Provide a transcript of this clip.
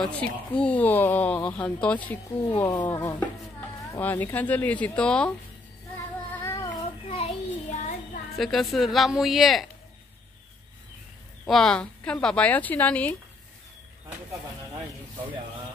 有七菇哦，很多七菇哦。哇，你看这里有几多？这个是辣木叶。哇，看爸爸要去哪里？看这个 banana 已经熟了啊。